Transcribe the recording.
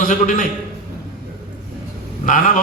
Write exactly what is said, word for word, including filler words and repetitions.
दोनशे कोटी नाही. नाना.